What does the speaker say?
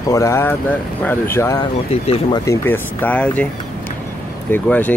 Temporada, Guarujá, ontem teve uma tempestade, pegou a gente.